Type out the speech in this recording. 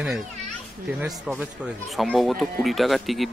ট্রেনের স্টপেজ করেছে। সম্ভবত 20 টাকা টিকিট।